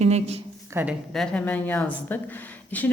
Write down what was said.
Karakter hemen yazdık. Şimdi.